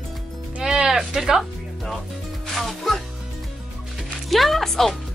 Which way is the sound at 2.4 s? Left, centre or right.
Centre.